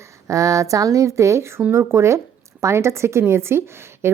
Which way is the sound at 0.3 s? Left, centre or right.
Right.